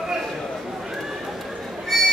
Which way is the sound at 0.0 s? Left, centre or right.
Centre.